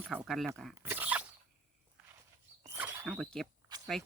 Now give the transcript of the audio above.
เข้ากันแล้วก็ เราก็เก็บใส่